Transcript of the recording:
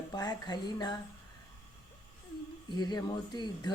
पायाखाली ना हिरे मोती.